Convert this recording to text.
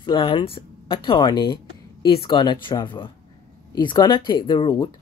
Land's attorney is gonna travel. He's gonna take the route.